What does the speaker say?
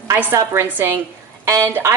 I stop rinsing, and I